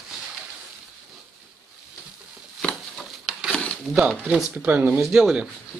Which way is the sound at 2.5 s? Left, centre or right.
Centre.